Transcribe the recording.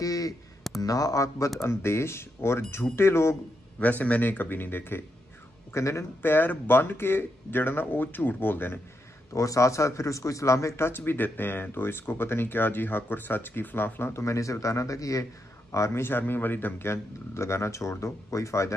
ना आकबत अंदेश और झूठे लोग वैसे मैंने कभी नहीं देखे। वो कहते हैं पैर बन के जड़ा ना वो झूठ बोलते हैं, तो और साथ साथ फिर उसको इस्लामिक टच भी देते हैं। तो इसको पता नहीं क्या जी हक और सच की फलां फलां। तो मैंने इसे बताना था कि ये आर्मी शार्मी वाली धमकियाँ लगाना छोड़ दो, कोई फ़ायदा।